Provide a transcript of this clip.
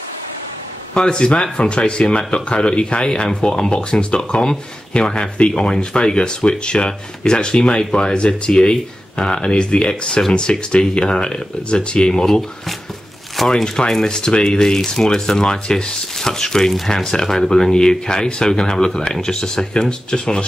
Hi, this is Matt from tracyandmatt.co.uk and for unboxings.com. Here I have the Orange Vegas, which is actually made by ZTE and is the X760 ZTE model. Orange claim this to be the smallest and lightest touchscreen handset available in the UK, so we're going to have a look at that in just a second. Just want to